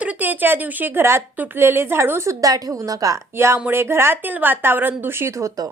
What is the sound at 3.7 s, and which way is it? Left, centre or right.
A woman's voice, right.